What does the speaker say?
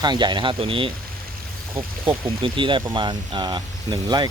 ข้างใหญ่นะฮะตัวนี้ ควบคุมพื้นที่ได้ประมาณ1ไร่